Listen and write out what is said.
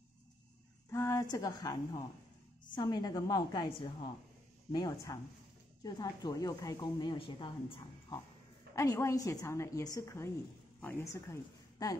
它这个函哈，上面那个帽盖子哈没有长，就是它左右开弓没有写到很长哈。你万一写长了也是可以啊，也是可以。但。